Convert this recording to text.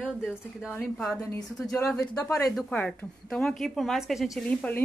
Meu Deus, tem que dar uma limpada nisso. Outro dia eu lavei toda a parede do quarto. Então aqui, por mais que a gente limpa,